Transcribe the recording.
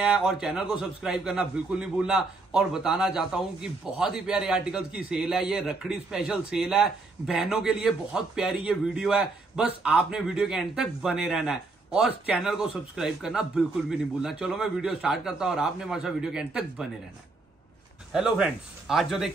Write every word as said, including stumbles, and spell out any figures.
और चैनल को सब्सक्राइब करना बिल्कुल नहीं भूलना। और बताना चाहता हूं कि बहुत ही प्यारे आर्टिकल्स की सेल है, ये रखड़ी स्पेशल सेल है, बहनों के लिए बहुत प्यारी ये वीडियो है। बस आपने वीडियो के एंड तक बने रहना है और चैनल को सब्सक्राइब करना बिल्कुल भी नहीं भूलना। चलो मैं वीडियो स्टार्ट करता हूं और आपने हमारे साथ वीडियो के एंड तक बने रहना है। हेलो फ्रेंड्स, आज जो देख।